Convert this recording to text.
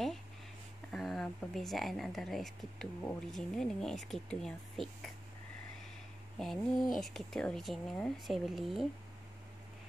Perbezaan antara SK2 original dengan SK2 yang fake. Yang ni SK2 original saya beli.